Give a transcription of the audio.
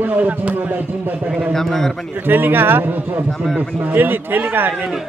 ठेली कहाँ? ठेली कहाँ? ठेली।